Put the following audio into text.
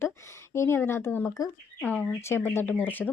ഇനി അതിനകത്ത് നമുക്ക് ചേമ്പും തണ്ട് മുറിച്ചതും.